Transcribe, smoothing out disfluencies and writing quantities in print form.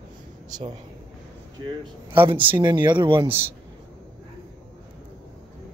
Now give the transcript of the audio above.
So, Cheers. Haven't seen any other ones.